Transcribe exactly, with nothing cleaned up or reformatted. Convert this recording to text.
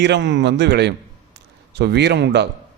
வீரம் வந்து விளையும். ஸோ வீரம் உண்டாகும்.